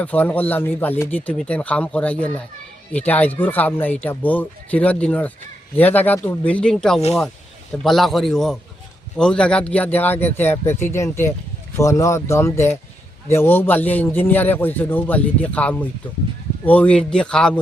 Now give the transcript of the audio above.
Phone করলাম, ই বালি দি তুমি তেন কাম করাইও নাই, এটা আজগুর কাম নাই, এটা বহু চিরদিনের যে জায়গাত বিল্ডিংটা হওয়ার বালা করি হোক। ও জায়গাত গিয়া দেখা গেছে প্রেসিডেন্টে ফোনও দম দে যে ও বালি ইঞ্জিনিয়ারে কইছেন ও বালি দি কাম হইতো, ও ইট দি কাম।